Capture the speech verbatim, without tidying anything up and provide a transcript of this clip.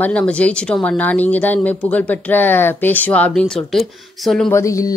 மாதிரி நம்ம ஜெயிச்சிட்டோம் அண்ணா, நீங்கள் தான் இனிமேல் புகழ்பெற்ற பேஷ்வா அப்படின்னு சொல்லிட்டு சொல்லும்போது, இல்லை.